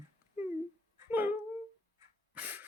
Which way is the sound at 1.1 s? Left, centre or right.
Centre.